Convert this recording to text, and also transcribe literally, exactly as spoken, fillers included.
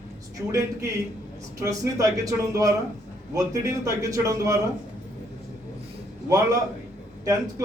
స్టూడెంట్కి స్ట్రెస్ని తగ్గించడం ద్వారా, ఒత్తిడిని తగ్గించడం ద్వారా వాళ్ళ టెన్త్.